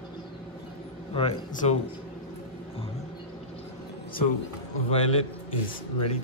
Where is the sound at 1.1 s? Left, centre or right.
Left.